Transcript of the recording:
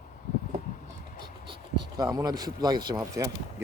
Tamam, buna bir şut daha geçeceğim haftaya.